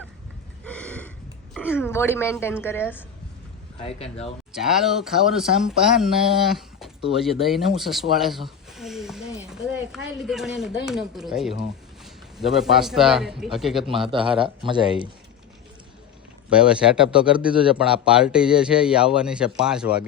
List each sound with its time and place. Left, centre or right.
0.6 s a sound: centre
1.5 s a woman's voice: centre
3.8 s speech: left
4.5 s a man's voice: centre
14.6 s speech: centre
16.5 s a man's voice: centre